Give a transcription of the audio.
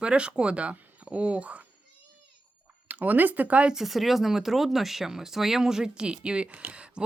Перешкода. Ох. Вони стикаються з серйозними труднощами в своєму житті, і